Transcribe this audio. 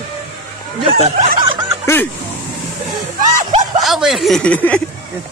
Apa ini?